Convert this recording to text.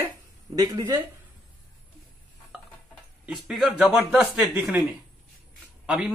देख लीजिए, स्पीकर जबरदस्त है दिखने में। अभी।